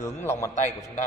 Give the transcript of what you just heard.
Hướng lòng bàn tay của chúng ta.